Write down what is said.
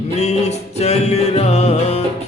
Nishchal.